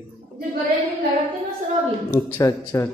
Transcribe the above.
जो गले में लगाते ना सर अभी। अच्छा।